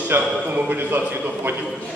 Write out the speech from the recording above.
По мобілізації доходів.